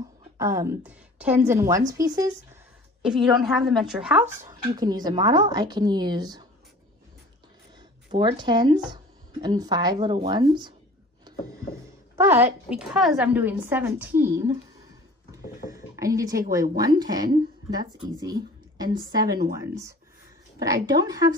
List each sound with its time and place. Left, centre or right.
0.4 s a woman's voice: centre
3.0 s a woman's voice: centre
8.1 s speech: centre
12.2 s a woman's voice: centre
15.6 s a sound: centre
16.7 s a woman's voice: centre